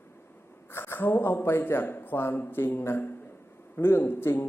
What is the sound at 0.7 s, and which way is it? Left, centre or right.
A man's voice, left.